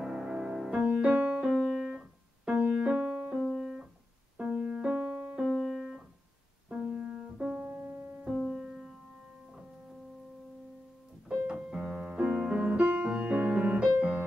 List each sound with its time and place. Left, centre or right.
0.0 s music: centre
0.8 s music: right
1.3 s keyboard: centre
2.9 s music: right
3.4 s keyboard: centre
4.4 s music: right
4.6 s music: centre
5.3 s music: centre
6.7 s music: right
7.6 s piano: right
8.4 s music: centre
8.6 s music: centre
11.4 s music: right
13.9 s music: right